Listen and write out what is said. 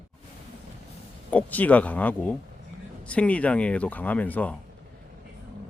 꼭지가 강하고 생리장애에도 강하면서.